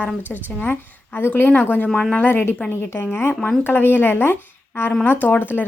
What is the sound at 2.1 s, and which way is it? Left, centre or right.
A woman's voice, left.